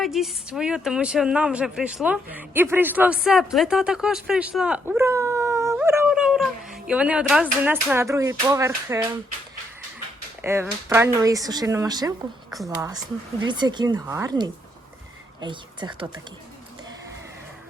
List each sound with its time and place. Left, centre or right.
0.0 s a woman's voice: centre
10.4 s speech: centre